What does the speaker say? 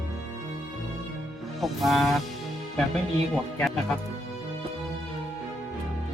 ส่งมาแบบไม่มีหัวแก๊สนะครับ